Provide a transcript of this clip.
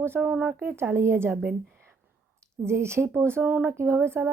প্রচারণাকে চালিয়ে যাবেন। যে সেই প্রচারণা কীভাবে চালা।